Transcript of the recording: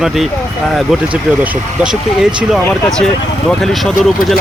ঘটনাটি ঘটেছে। প্রিয় দর্শক, তো এই ছিল আমার কাছে নোয়াখালী সদর উপজেলা।